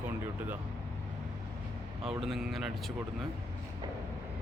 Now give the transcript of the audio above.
Conduit ഇതാ അവിടെ നിന്ന് ഇങ്ങനെ അടിച്ചു കൊടുന്ന്.